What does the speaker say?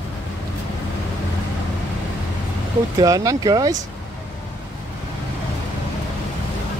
Kudanan, guys.